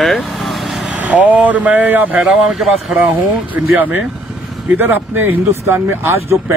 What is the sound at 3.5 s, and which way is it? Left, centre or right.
Speech, right.